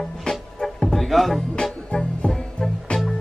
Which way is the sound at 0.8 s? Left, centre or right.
Centre.